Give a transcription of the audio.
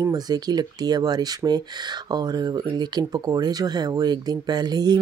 मज़े की लगती है बारिश में। और लेकिन पकौड़े जो हैं वो एक दिन पहले ही।